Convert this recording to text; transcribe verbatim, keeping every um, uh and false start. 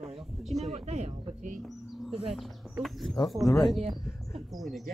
Do you know what they are with the, the red? Oops, Oh, the red. Yeah.